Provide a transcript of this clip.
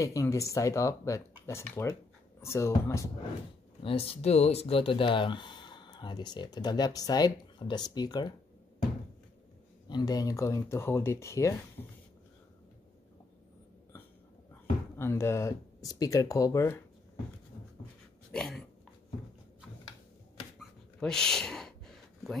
Taking this side off, but doesn't work. So must do is go to the, how do you say it, to the left side of the speaker, and then you're going to hold it here on the speaker cover, then push, going.